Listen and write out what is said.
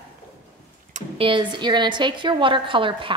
Is you're gonna take your watercolor palette.